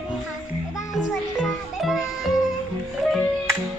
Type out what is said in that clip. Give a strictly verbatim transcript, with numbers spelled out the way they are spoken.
นะคะบ๊ายบาย สวัสดีค่ะ บ๊ายบาย